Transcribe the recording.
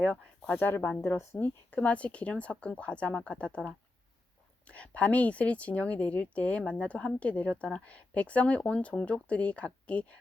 과자를 만들었으니 그 맛이 기름 섞은 과자맛 같았더라. 밤에 이스라엘 진영이 내릴 때에 만나도 함께 내렸더라. 백성의 온 종족들이 각기